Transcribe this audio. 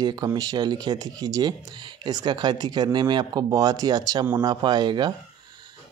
Commercially खेती कीजिए। इसका खेती करने में आपको बहुत ही अच्छा मुनाफा आएगा।